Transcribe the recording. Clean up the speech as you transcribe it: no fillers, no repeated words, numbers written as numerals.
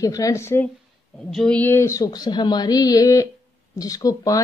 Friends, जो ये socks है हमारी, ये जिसको 5।